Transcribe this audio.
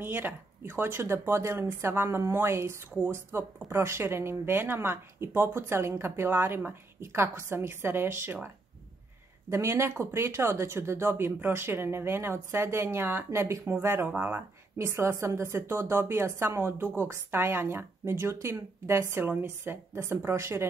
Mira i hoću da podelim sa vama moje iskustvo o proširenim venama i popucalim kapilarima i kako sam ih se rešila. Da mi je neko pričao da ću da dobijem proširene vene od sedenja, ne bih mu verovala. Mislila sam da se to dobija samo od dugog stajanja. Međutim, desilo mi se da sam proširene